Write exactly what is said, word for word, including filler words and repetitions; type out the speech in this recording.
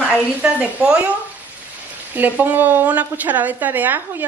Alitas de pollo. Le pongo una cucharadita de ajo. Ya.